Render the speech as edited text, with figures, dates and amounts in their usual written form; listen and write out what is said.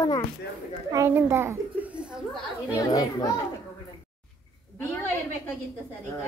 അതിനെന്താ? BO ಇರ್ಬೇಕಾಗಿತ್ತು sir ಈಗ.